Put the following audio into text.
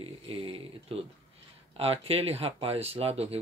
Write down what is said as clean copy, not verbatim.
E tudo. Aquele rapaz lá do Rio